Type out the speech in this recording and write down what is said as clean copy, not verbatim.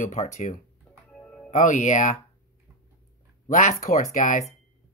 A part two. Oh, yeah. Last course, guys.